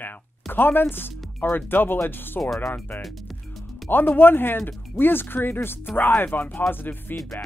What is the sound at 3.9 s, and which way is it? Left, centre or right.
Speech, left.